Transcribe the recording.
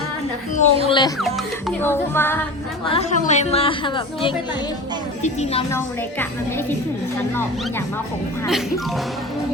งงเลย งงมากว่าทำไมมาแบบอย่างนี้ จริงๆแล้วน้องเล็กอะมันไม่ได้คิดถึงฉันหรอกมันอยากมาเอาของขวัญ